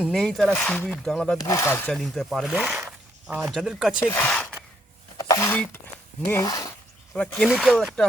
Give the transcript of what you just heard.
নেই তারা সিউইড দানাদার দিয়ে কাজ চালিয়ে নিতে পারবে। আর যাদের কাছে সিউইড নেই তারা কেমিক্যাল একটা।